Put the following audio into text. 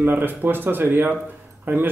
La respuesta sería Jaime.